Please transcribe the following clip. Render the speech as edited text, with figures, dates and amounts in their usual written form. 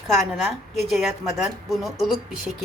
Karnına gece yatmadan bunu ılık bir şekilde.